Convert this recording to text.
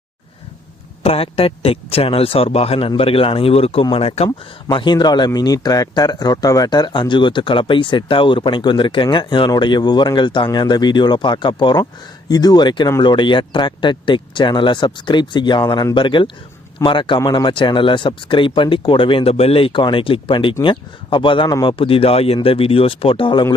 Tractor tech channel சார்பாக நண்பர்கள் அனைவருக்கும் வணக்கம். மஹிந்திராவில் mini tractor, rotavator, அஞ்சு கொத்து கலப்பை செட்டாக விற்பனைக்கு வந்திருக்கேங்க. இதனுடைய விவரங்கள் தாங்க அந்த வீடியோவில் பார்க்க போகிறோம். இது வரைக்கும் நம்மளுடைய டிராக்டர் டெக் சேனலை சப்ஸ்கிரைப் செய்யாத நண்பர்கள் மறக்காமல் நம்ம சேனலை சப்ஸ்கிரைப் பண்ணி கூடவே இந்த பெல் ஐக்கானை கிளிக் பண்ணிக்கங்க. அப்போ தான் நம்ம புதிதாக எந்த வீடியோஸ் போட்டாலும் உங்களுக்கு.